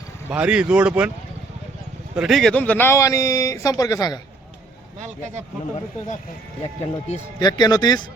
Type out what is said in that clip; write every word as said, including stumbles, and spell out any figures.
भारी जोड पण. तर ठीक आहे, तुमचं नाव आणि संपर्क सांगा. एक्क्याण्णव तीस. एक्क्याण्णव तीस.